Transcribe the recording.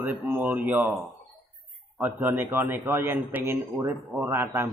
Urip mulya. Aja neka-neka yen pengin urip ora tambah.